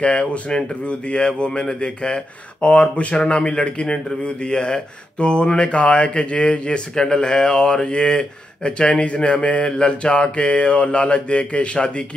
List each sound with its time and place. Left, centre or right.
0.0 s speech: left